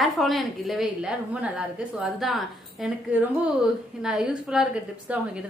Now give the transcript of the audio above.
Hair ஃபாலும் எனக்கு இல்லவே இல்லை, ரொம்ப நல்லா இருக்கு. ஸோ அதுதான் எனக்கு ரொம்ப நான் யூஸ்ஃபுல்லாக இருக்க டிப்ஸ் தான் உங்ககிட்ட.